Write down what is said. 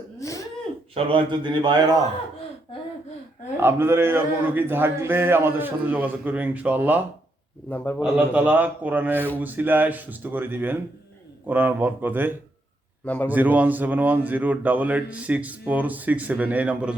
সম্মানিত দিনী ভাইয়েরা, আপনাদের এইরকম রোগী থাকলে আমাদের সাথে যোগাযোগ করবেন ইনশাআল্লাহ। নাম্বার। আল্লাহ তালা কোরআনের উসিলায় সুস্থ করে দিবেন, কোরআনের বরকতে। নাম্বার। 01710886467 এই নম্বরে।